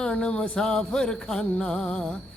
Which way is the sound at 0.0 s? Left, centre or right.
Centre.